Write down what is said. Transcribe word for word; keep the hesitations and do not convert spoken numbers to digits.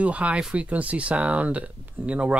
High frequency sound, you know,